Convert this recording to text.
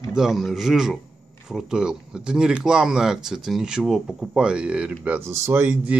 Данную жижу Fruitoil. Это не рекламная акция, это ничего. Покупаю я, ребят, за свои деньги.